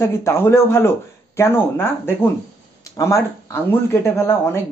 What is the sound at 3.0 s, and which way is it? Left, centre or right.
Speech, left.